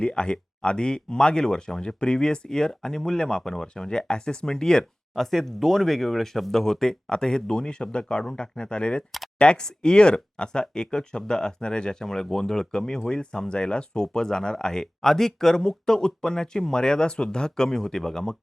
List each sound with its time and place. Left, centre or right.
0.0 s speech: left